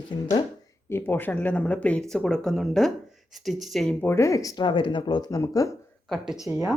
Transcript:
ഈ പോർഷനിൽ നമ്മൾ പ്ലീറ്റ്സ് കൊടുക്കുന്നുണ്ട്. സ്റ്റിച്ച് ചെയ്യുമ്പോൾ എക്സ്ട്രാ വരുന്ന ക്ലോത്ത് നമുക്ക് കട്ട് ചെയ്യാം.